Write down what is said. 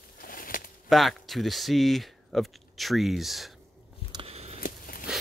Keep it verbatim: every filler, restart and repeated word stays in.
Back to the sea of trees.